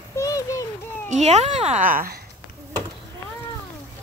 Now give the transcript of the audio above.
Yeah.